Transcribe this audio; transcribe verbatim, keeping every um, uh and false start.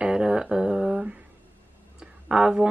Era uh, Avon.